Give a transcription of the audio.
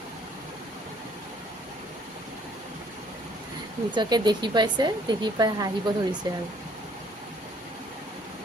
নিজকে দেখি পাইছে, দেখি পাই হাঁহিব ধৰিছে আৰু।